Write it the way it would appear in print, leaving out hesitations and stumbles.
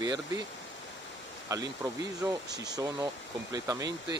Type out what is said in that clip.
Verdi all'improvviso si sono completamente